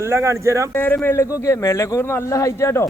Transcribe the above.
എല്ലാം കാണിച്ചു തരാം. നേരെ മേളിലേക്ക് നോക്കിയേ, മേളിലേക്ക് നല്ല ഹൈറ്റ് ആട്ടോ.